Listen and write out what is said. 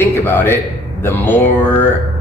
Think about it, the more